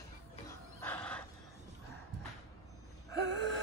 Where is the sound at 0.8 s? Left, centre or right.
Centre.